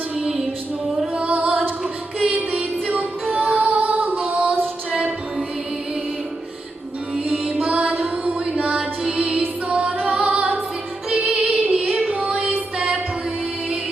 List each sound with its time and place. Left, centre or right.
0.2 s music: centre
1.2 s female singing: right
1.8 s a sound: right
2.3 s music: right
7.3 s music: right
8.7 s music: centre
9.1 s music: right
10.1 s singing: right
11.1 s music: right